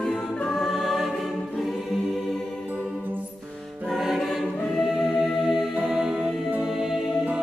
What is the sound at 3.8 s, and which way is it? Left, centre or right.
Choir, centre.